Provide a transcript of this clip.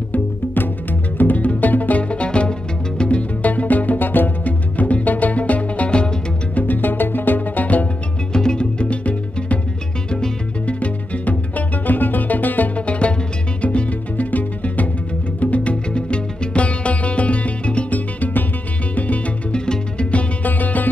(no speech)